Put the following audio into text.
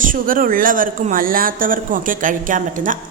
sugar ഉള്ളവർക്കും അല്ലാത്തവർക്കും ഒക്കെ കഴിക്കാൻ പറ്റുന്ന